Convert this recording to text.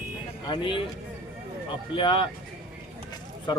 आणि आपल्या.